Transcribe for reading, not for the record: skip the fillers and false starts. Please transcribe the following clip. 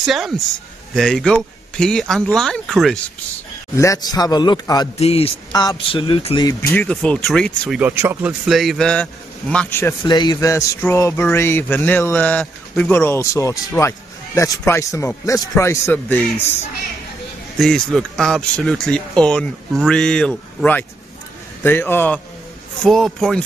Cents. There you go, pea and lime crisps. Let's have a look at these absolutely beautiful treats. We got chocolate flavor, matcha flavor, strawberry, vanilla. We've got all sorts. Right, let's price them up. Let's price up these. These look absolutely unreal. Right, they are 4.